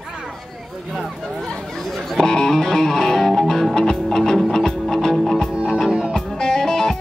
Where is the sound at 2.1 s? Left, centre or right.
Centre.